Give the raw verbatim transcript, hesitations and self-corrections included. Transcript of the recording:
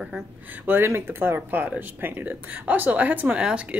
For her. Well, I didn't make the flower pot, I just painted it. Also, I had someone ask